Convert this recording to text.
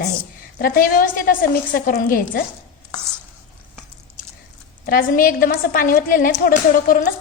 आहे. तर आता हे व्यवस्थित असं मिक्स करून घ्यायचं. तर अजून मी एकदम असं पाणी ओतलेलं नाही, थोडं थोडं करूनच.